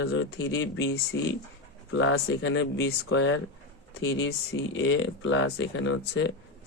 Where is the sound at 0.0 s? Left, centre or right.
Left.